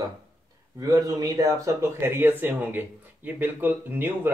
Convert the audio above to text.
Viewers, उम्मीद है आप सब लोग खैरियत से होंगे। ये बिल्कुल न्यू।